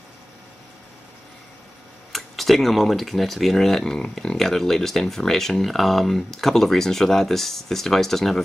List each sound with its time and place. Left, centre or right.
2.1 s speech: centre